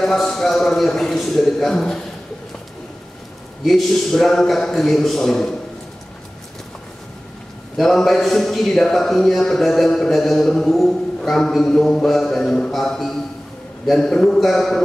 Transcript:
Paskah orang Yahudi sudah dekat, Yesus berangkat ke Yerusalem. Dalam bait suci didapatinya pedagang-pedagang lembu, kambing domba, dan merpati, dan penukar-penukar.